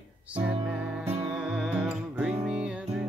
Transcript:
Sandman, bring me a dream.